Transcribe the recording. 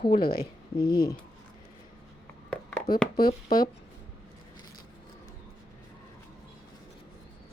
คู่เลย นี่ ปึ๊บปึ๊บปึ๊บ